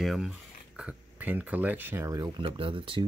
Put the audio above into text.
Gem pin collection. I already opened up the other two.